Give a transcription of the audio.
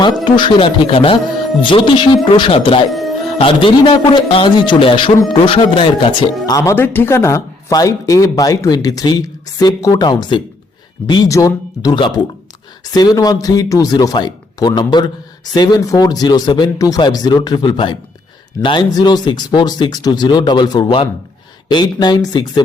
মাত্র সেরা ঠিকানা জ্যোতিষী প্রসাদ রায়। আর দেরি না করে আজই চলে আসুন প্রসাদ রায়ের কাছে। আমাদের ঠিকানা 5A/23, Sepco Township, B Zone, Durgapur 713205। Phone number 7407250555, 9064620441, 8967।